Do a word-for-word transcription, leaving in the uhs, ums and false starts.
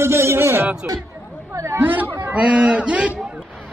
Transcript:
一号，一、二、一。